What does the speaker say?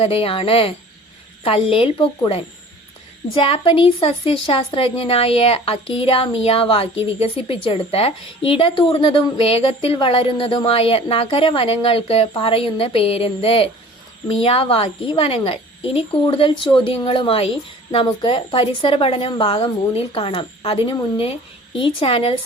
യാണ് കല്ലേൽ Pokkudan. Japanese സസ്യശാസ്ത്രജ്ഞനായ അക്കീര Miyawaki വികസിപ്പിച്ചെടുത്ത ഇടതൂർന്നതും വേഗത്തിൽ വളരുന്നതുമായ നഗരവനങ്ങൾക്ക് പറയുന്ന പേരെന്ത്? മിയാവാക്കി വനങ്ങൾ. ഇനി കൂടുതൽ ചോദ്യങ്ങളുമായി നമുക്ക് പരിസര പഠനം ഭാഗം 3-ൽ കാണാം. അതിനു മുന്നേ ഈ ചാനൽ